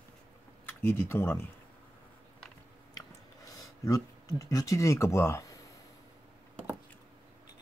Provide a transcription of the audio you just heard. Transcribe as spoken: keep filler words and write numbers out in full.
ed 동그라미. 루, rooted니까 뭐야?